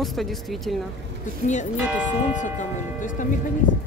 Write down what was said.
Просто действительно. Тут нету солнца там или... То есть там механизм.